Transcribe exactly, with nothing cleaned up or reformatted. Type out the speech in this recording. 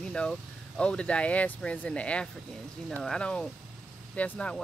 You know, oh, the diasporans and the Africans. You know, I don't, that's not what.